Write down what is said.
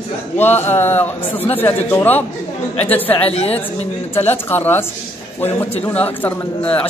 واستضفنا في هذه الدورة عدة فعاليات من ثلاث قارات ويمثلون أكثر من.